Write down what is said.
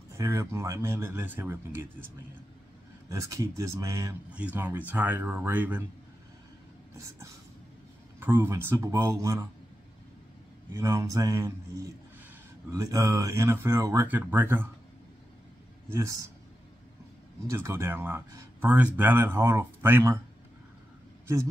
Hurry up and like, man, let's hurry up and get this man. Let's keep this man. He's going to retire a Raven. Proven Super Bowl winner. You know what I'm saying? NFL record breaker. Just go down the line. First ballot Hall of Famer. Just